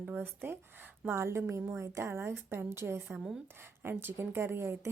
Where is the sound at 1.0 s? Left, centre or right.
Right.